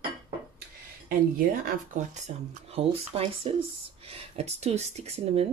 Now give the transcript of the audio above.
And here I've got some whole spices. It's 2 stick cinnamon.